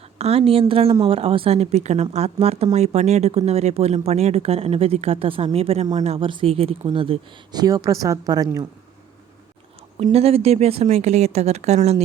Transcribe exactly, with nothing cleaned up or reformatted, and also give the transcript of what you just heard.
ആ നിയന്ത്രണം അവർ അവസാനിപ്പിക്കണം. ആത്മാർഥമായി പണിയെടുക്കുന്നവരെപ്പോലും പണിയെടുക്കാൻ അനുവദിക്കാത്ത സമീപനമാണ് അവർ സ്വീകരിക്കുന്നത്. ശിവപ്രസാദ് പറഞ്ഞു. ഉന്നത വിദ്യാഭ്യാസ മേഖലയെ തകർക്കാനുള്ള.